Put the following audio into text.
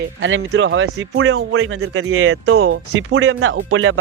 અને મિત્રો, હવે સીપુ ડેમ ઉપર એક નજર કરીએ તો સીપુ ડેમના ઉપરલા.